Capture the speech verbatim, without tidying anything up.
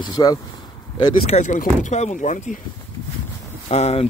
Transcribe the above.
As well. Uh, this car is going to come with a twelve month warranty and